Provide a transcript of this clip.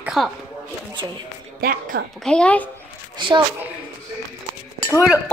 Cup. Let me show you. That cup, okay, guys? So, good.